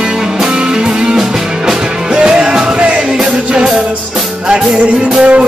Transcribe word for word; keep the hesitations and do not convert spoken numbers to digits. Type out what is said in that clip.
Well, baby, you're jealous. I get you know.